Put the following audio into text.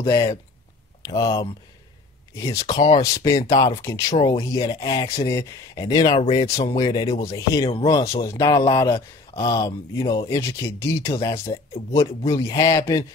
That his car spent out of control and he had an accident. And then I read somewhere that it was a hit and run. So it's not a lot of, you know, intricate details as to what really happened.